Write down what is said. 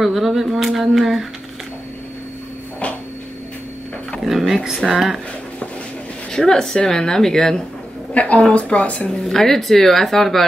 A little bit more of that in there. Gonna mix that. Should have brought cinnamon, that'd be good. I almost brought cinnamon. I did too. I thought about